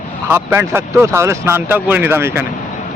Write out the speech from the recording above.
Half pant থাকতো তাহলে স্নানটাও করে নিতাম এখানে।